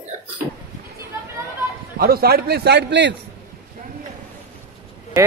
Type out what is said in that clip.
Aru side please, side please.